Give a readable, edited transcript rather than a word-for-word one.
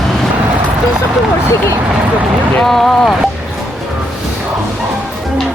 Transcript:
큰 쇼핑몰 3개 있거든요. 아.